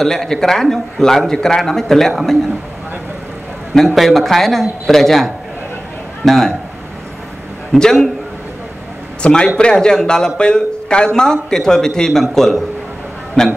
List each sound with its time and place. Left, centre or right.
0.0 s speech: centre
3.7 s a man's voice: centre
7.7 s speech: centre
9.2 s speech: centre